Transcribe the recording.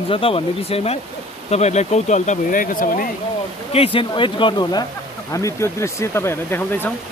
हुन्छ त भन्ने विषयमा तपाईहरुलाई कौतूहलता भइरहेको छ भने केही क्षण वेट गर्नुहोला, हामी त्यो दृश्य तपाईहरुलाई देखाउँदैछौँ।